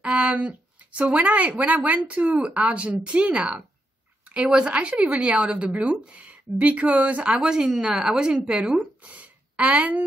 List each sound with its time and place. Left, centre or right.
0.0 s a woman's voice: centre